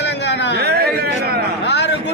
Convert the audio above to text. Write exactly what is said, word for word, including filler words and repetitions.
Telangana. Car.